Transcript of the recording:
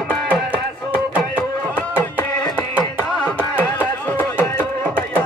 रसो गयो।